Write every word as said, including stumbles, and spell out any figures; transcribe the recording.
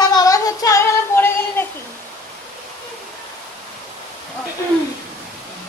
আওয়াজ হচ্ছে, আমি ভাবলাম পড়ে গেলি নাকি।